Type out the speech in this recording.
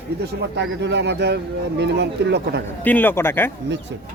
ঈদের সময় টার্গেট হলো আমাদের মিনিমাম 3 লক্ষ টাকা। 3 লক্ষ টাকা। নিশ্চয়।